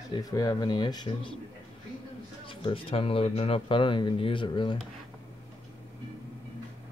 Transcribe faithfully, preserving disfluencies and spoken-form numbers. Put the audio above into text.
See if we have any issues. It's the first time loading it up. I don't even use it really.